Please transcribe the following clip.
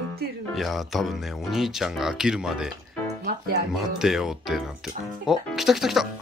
いやー、多分ね、お兄ちゃんが飽きるまで待ってよってなってる。あ、来た来た来た。